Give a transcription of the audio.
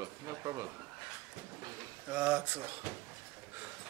No problem. ああ、くそ。